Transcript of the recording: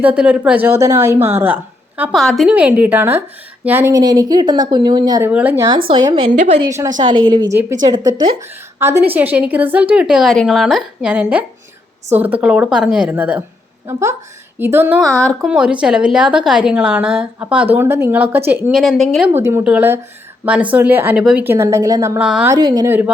ജീവിതത്തിലൊരു പ്രചോദനമായി മാറുക. അപ്പോൾ അതിന് വേണ്ടിയിട്ടാണ് ഞാനിങ്ങനെ എനിക്ക് കിട്ടുന്ന കുഞ്ഞു കുഞ്ഞു അറിവുകൾ ഞാൻ സ്വയം എന്റെ പരീക്ഷണശാലയിൽ വിജയിപ്പിച്ചെടുത്തിട്ട് അതിനുശേഷം എനിക്ക് റിസൾട്ട് കിട്ടിയ കാര്യങ്ങളാണ് ഞാൻ എന്റെ സുഹൃത്തുക്കളോട് പറഞ്ഞു തരുന്നത്. അപ്പോൾ ഇതൊന്നും ആർക്കും ഒരു ചിലവില്ലാത്ത കാര്യങ്ങളാണ്. അപ്പോൾ അതുകൊണ്ട് നിങ്ങളൊക്കെ ഇങ്ങനെ എന്തെങ്കിലും ബുദ്ധിമുട്ടുകൾ മനസ്സിൽ അനുഭവിക്കുന്നുണ്ടെങ്കിൽ നമ്മളാരും ഇങ്ങനെ ഒരുപാട്.